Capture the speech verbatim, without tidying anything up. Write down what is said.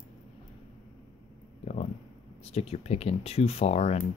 Go and stick your pick in too far and